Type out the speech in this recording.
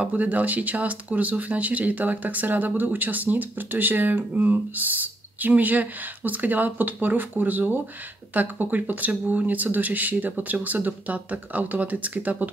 Bude další část kurzu finanční ředitelek, tak se ráda budu účastnit, protože s tím, že Lucka dělá podporu v kurzu, tak pokud potřebuji něco dořešit a potřebuji se doptat, tak automaticky ta podpora.